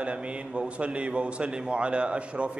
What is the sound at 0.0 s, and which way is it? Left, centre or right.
A man's voice, right.